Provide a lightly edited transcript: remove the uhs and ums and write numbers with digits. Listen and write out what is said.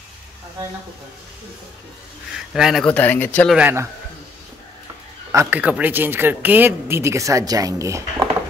रायना को उतारेंगे। चलो रायना, आपके कपड़े चेंज करके दीदी के साथ जाएंगे।